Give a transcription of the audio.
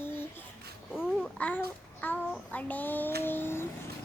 U au au ade.